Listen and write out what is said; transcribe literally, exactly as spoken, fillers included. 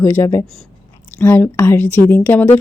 হয়ে যাবে। আর আর যেদিনকে আমাদের।